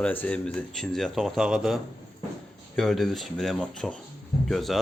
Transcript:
Burası evimizin ikinci yataq otağıdır. Gördüyünüz kimi remont çox gözəl.